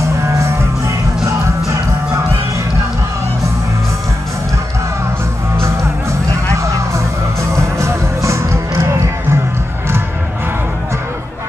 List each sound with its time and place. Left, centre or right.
0.2 s music: right
5.6 s music: right